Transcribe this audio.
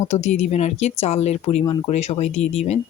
মতো দিয়ে দিবেন আর কি, চালের পরিমাণ করে সবাই দিয়ে দিবেন।